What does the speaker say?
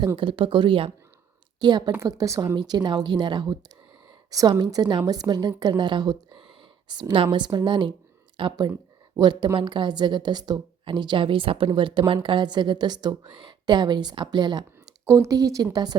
संकल्प करूया की आपण फक्त स्वामींचे नाव घेणार आहोत, स्वामींचं नामस्मरण करणार आहोत. नामस्मरणाने आपण वर्तमान काळात जगत असतो आणि ज्यावेळेस आपण वर्तमान काळात जगत असतो त्यावेळेस आपल्याला कोणतीही चिंता.